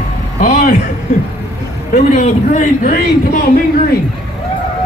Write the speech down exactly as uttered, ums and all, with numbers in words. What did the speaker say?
All right. Here we go. The green, green. Come on, mean green.